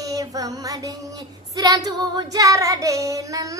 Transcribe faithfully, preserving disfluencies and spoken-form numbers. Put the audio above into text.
Faamaden ye Sirantugu Jara de nana.